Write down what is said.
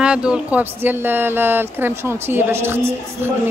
هادو القوابس ديال ال crème chantilly باش تخدمي.